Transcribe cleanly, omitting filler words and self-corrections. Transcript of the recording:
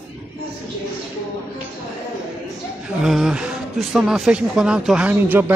دوستان، من فکر می‌کنم تا همینجا.